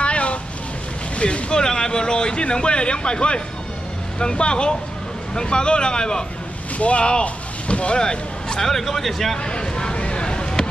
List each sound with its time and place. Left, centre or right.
0.0 s vehicle: left
1.1 s boat: left
1.5 s a man's voice: left
6.8 s speech: left
8.0 s speech: left
8.6 s a man's voice: centre
9.4 s a sound: left